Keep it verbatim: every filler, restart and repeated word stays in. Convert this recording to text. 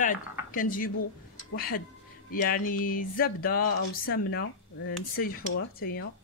بعد كنجيبوا واحد يعني زبدة أو سمنه نسيحوها حتى هي.